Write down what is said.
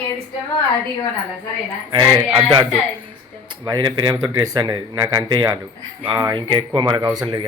ఏది ఇష్టమో అది కొనాలా, సరేనా? ఏ, అద్దు అద్దు. వదిన ప్రేమతో డ్రెస్ అనేది నాకు అంతే చాలు. ఇంకా ఎక్కువ మనకు అవసరం లేదు.